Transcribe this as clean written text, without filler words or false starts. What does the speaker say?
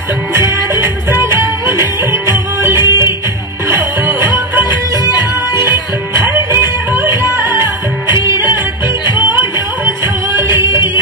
जादु चलाउने बोली हो, कसले आई भर्ने होला पिरतीको यो झोली।